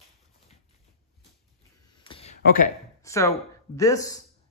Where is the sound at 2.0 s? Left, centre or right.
Centre.